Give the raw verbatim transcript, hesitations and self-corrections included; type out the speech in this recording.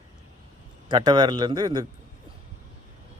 கட்டை விரல்லேருந்து இந்த.